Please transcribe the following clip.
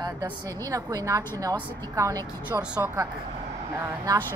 Da se ni na koji način ne oseti kao neki ćor sokak naše.